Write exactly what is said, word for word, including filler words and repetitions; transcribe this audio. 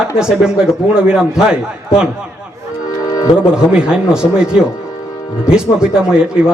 વાતને સાહેબ એમ કહે કે પૂર્ણ વિરામ થાય, પણ બરોબર હમી હાઈનનો સમય થયો અને ભીષ્મ પિતામહ એટલી વાત.